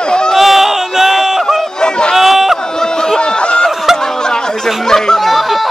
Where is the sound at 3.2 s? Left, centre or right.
Left.